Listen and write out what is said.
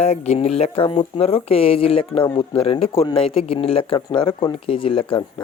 గిన్నెల లెక్క అమ్ముతున్నారు, కేజీ లెక్కన అమ్ముతున్నారండి. కొన్ని అయితే గిన్నెల లెక్క అంటున్నారు, కొన్ని కేజీల లెక్క అంటున్నారు.